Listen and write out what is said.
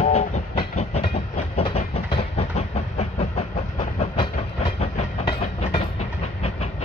(no speech)